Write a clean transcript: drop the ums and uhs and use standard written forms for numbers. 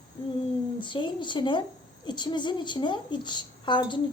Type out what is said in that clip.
Şeyin içine, içimizin içine, iç harcın.